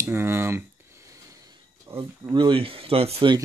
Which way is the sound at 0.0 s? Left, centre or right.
Right.